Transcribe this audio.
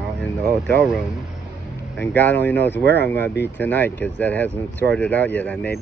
In the hotel room, and God only knows where I'm going to be tonight because that hasn't sorted out yet. I may